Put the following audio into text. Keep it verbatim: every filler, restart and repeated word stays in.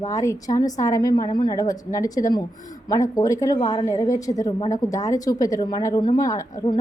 వారి ఇచ్ఛానుసారమే మనము నడవ నడచెదము. మన కోరికలు వారు నెరవేర్చెదరు. మనకు దారి చూపెదరు. మన రుణము.